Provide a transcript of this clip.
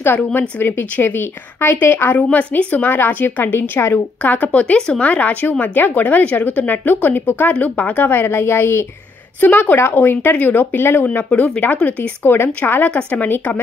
Rumours వినిపించేవి. అయితే ఆ rumours ని సుమా రాజీవ్ ఖండించారు. కాకపోతే సుమా రాజీవ్ మధ్య గొడవలు జరుగుతున్నట్లు కొన్ని పుకార్లు బాగా వైరల్ అయ్యాయి. సుమా కూడా ఓ ఇంటర్వ్యూలో పిల్లలు ఉన్నప్పుడు విడాకులు తీసుకోవడం చాలా కష్టమని కమెంట్స్.